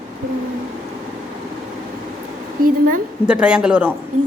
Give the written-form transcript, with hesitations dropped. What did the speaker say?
இது மேம். இந்த ட்ரையாங்கிள் வரும்.